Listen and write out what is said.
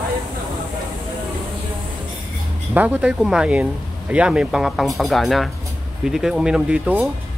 Bago tayo kumain, ayan, may pangpagana. Pwede kayong uminom dito.